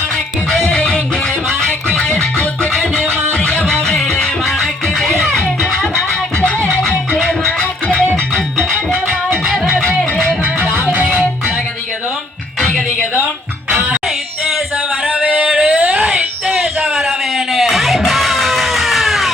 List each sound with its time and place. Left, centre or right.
0.7 s music: left
3.3 s music: left
3.9 s music: centre
7.3 s music: left
10.0 s music: centre
15.1 s music: right
15.5 s a sound: right
16.6 s music: centre